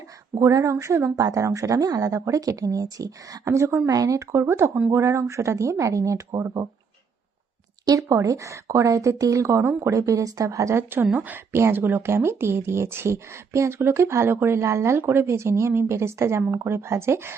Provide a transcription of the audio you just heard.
গোড়ার অংশ এবং পাতার অংশটা আমি আলাদা করে কেটে নিয়েছি। আমি যখন ম্যারিনেট করব তখন গোড়ার অংশটা দিয়ে ম্যারিনেট করব। এরপরে কড়াইতে তেল গরম করে বেরেস্তা ভাজার জন্য পেঁয়াজগুলোকে আমি দিয়ে দিয়েছি। পেঁয়াজগুলোকে ভালো করে লাল লাল করে ভেজে নিয়ে আমি বেরেস্তা যেমন করে ভাজে।